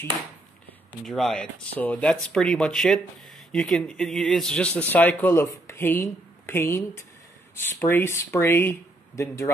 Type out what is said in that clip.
And dry it. So that's pretty much it. It's just a cycle of paint, paint, spray, spray, then dry.